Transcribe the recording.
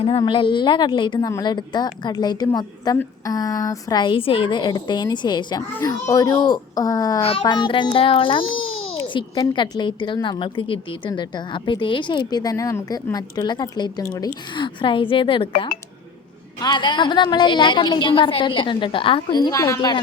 അങ്ങനെ നമ്മളെല്ലാ കട്ട്ലേറ്റും നമ്മളെടുത്ത കട്ട്ലേറ്റ് മൊത്തം ഫ്രൈ ചെയ്ത് എടുത്തതിന് ശേഷം ഒരു 12ഓളം ചിക്കൻ കട്ട്ലേറ്റുകൾ നമ്മൾക്ക് കിട്ടിയിട്ടുണ്ട് കേട്ടോ. അപ്പോൾ ഇതേ ഷേപ്പിൽ തന്നെ നമുക്ക് മറ്റുള്ള കട്ട്ലേറ്റും കൂടി ഫ്രൈ ചെയ്തെടുക്കാം. അപ്പോൾ നമ്മളെല്ലാ കട്ട്ലേറ്റും വറുത്തെടുത്തിട്ടുണ്ട് കേട്ടോ. ആ കുഞ്ഞു പ്ലേറ്റിൽ.